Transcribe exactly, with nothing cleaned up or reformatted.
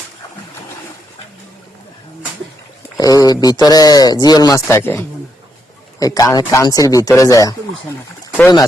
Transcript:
এই ভিতরে জিওল মাছ থাকে, এই কাঞ্চির ভিতরে যায়। কই মাছ?